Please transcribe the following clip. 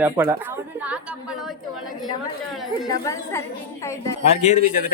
ಹಪ್ಪಳ. ಡಬಲ್ ಸರಿ ತಿಂತಾ ಇದ್ದಾರೆ. ಗೇರು ಬೀಜದ.